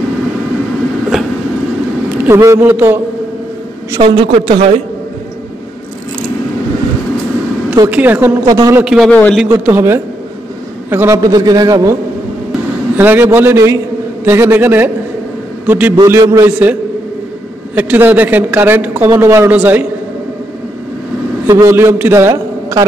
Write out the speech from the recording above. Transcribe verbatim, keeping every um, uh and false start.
এভাবে মূলত সংযোগ করতে হয়। তো কি এখন কথা হলো কিভাবে ওয়েল্ডিং করতে হবে, এখন আপনাদেরকে দেখাবো। এর আগে বলে নেই, দেখেন এখানে দুটি ভলিউম রয়েছে, একটি দ্বারা দেখেন কারেন্ট কমানো বাড়ানো যায়, এই ভলিউমটি দ্বারা।